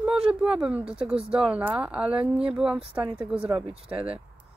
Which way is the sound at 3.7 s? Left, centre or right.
Right.